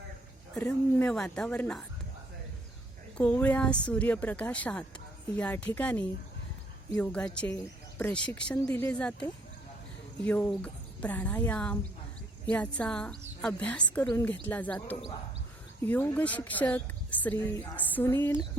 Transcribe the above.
रम्य वातावरणात, कोवळ्या सूर्यप्रकाशात या ठिकाणी योगाचे प्रशिक्षण दिले जाते. योग, प्राणायाम याचा अभ्यास करून घेतला जातो. योग शिक्षक श्री सुनील.